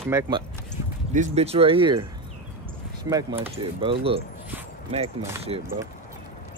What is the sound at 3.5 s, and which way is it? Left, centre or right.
Speech, right.